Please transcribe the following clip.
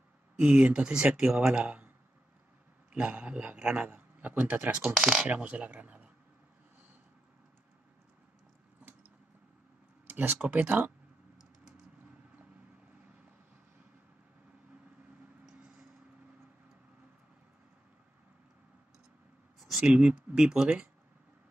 Y entonces se activaba la granada, la cuenta atrás, como si dijéramos de la granada. La escopeta, fusil bípode.